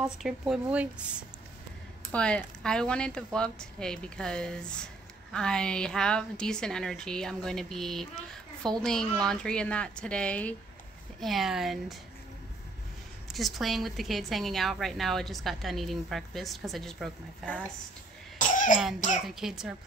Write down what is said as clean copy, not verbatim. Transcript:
Lost your boy voice. But I wanted to vlog today because I have decent energy. I'm going to be folding laundry in that today and just playing with the kids, hanging out. Right now, I just got done eating breakfast because I just broke my fast. And the other kids are